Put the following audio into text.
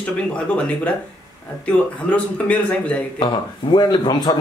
Stopping भएको भन्ने कुरा त्यो हाम्रो मेरो चाहिँ बुझाइ थियो। उहाँहरूले भ्रम।